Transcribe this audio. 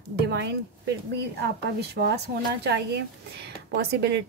Divine फिर भी आपका विश्वास होना चाहिए। पॉसिबिलिटी।